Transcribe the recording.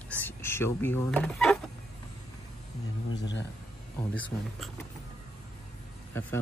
Shelby on it. And then where's it at? Oh, this one. I found.